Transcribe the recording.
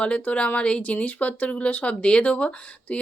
বলে তোরা আমার এই জিনিসপত্রগুলো সব দিয়ে দেবো, তুই।